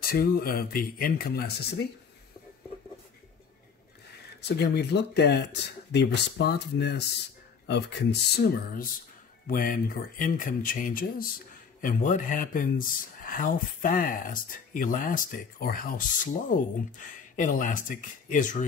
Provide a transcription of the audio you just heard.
Two of the income elasticity. So again, we've looked at the responsiveness of consumers when your income changes and what happens, how fast elastic or how slow inelastic is.